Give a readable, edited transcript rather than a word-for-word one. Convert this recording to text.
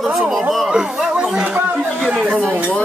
Hold on, what?